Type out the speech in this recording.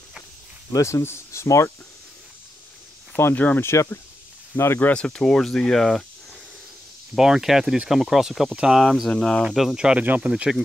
Listens, smart, fun German Shepherd. Not aggressive towards the barn cat that he's come across a couple times, and doesn't try to jump in the chicken